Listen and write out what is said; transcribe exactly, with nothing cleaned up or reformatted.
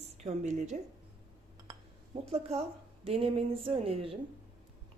Kömbeleri. Mutlaka denemenizi öneririm.